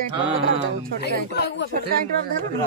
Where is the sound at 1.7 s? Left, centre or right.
Right.